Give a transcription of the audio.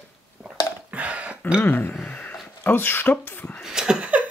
Ausstopfen.